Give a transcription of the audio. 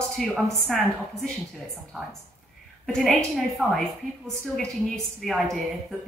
To understand opposition to it sometimes. But in 1805, people were still getting used to the idea that